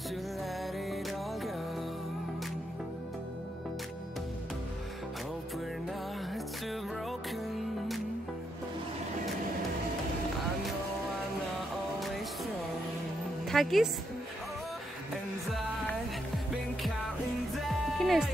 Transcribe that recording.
To let it all go. Hope we're not too broken. I know I'm not always strong. थाकिस? And I've been counting down. किन यस्तो?